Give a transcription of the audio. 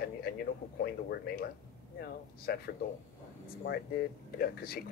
And you know who coined the word mainland? No. Sanford Dole. Smart dude. Yeah, because he